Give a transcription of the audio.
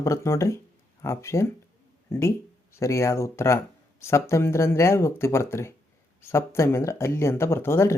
ಬರುತ್ತೆ ನೋಡ್ರಿ? Option D ಸರಿಯಾದ ಉತ್ತರ. ಸಪ್ತಮಿ ಅಂದ್ರೆ ಯಾವ ವಿಭಕ್ತಿ ಬರುತ್ತೆ ರೀ? ಸಪ್ತಮಿ ಅಂದ್ರೆ ಅಲ್ಲಿ ಅಂತ ಬರ್ತದಲ್ರಿ.